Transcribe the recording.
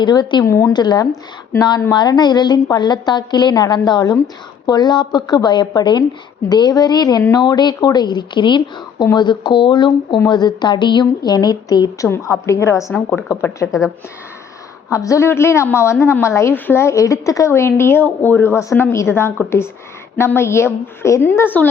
23இல், நான் மரண இருளின் பள்ளத்தாக்கிலே நடந்தாலும் பொல்லாப்புக்கு பயப்படேன், தேவரீர் என்னோடே கூட இருக்கிறீர், உமது கோலும் உமது தடியும் என்னை தேற்றும் அப்படிங்கிற வசனம் கொடுக்கப்பட்டிருக்குது. அப்சல்யூட்லி நம்ம வந்து நம்ம லைஃப்பில் எடுத்துக்க வேண்டிய ஒரு வசனம் இதுதான் குட்டீஸ். நம்ம எந்த சூழ்நிலை.